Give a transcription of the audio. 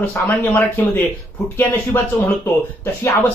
सामान्य मराठीमध्ये फुटक्या नशिबाचं म्हणतो तशी अवस्था.